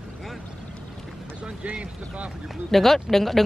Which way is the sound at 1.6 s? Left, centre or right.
Right.